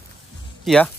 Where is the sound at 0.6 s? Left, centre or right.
Centre.